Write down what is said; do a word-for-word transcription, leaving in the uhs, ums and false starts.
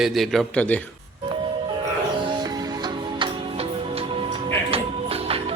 দে, ড্রপটা দে।